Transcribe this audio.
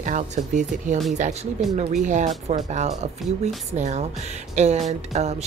Out to visit him. He's actually been in a rehab for about a few weeks now, and